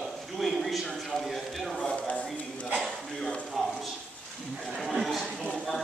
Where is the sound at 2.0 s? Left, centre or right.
Left.